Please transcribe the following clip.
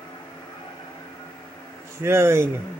Sharing.